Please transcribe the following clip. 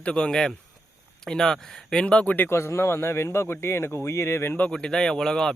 எடுத்துக்கோங்க. ஏன்னா வெண்பா குட்டிக்கோசரம் தான் வந்தேன். வெண்பா குட்டி எனக்கு உயிர், வெண்பா குட்டி தான் என் உலகம்.